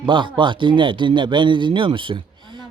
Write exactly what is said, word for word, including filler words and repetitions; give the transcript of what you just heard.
Bak bak dinle dinle, beni dinliyor musun?